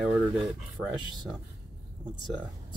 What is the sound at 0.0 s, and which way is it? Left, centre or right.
Speech, centre.